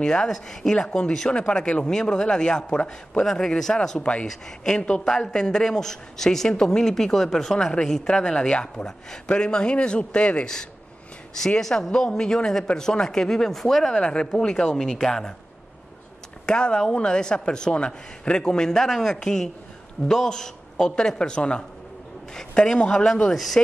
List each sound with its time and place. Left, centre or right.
0.0 s a man's voice: centre
16.4 s speech: centre
23.3 s speech: centre